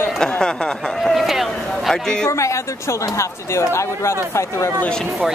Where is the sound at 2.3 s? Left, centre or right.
Left.